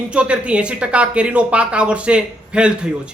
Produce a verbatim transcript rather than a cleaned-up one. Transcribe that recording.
પંચોતેરથી એંસી ટકા કેરીનો પાક આ વર્ષે ફેલ થયો છે.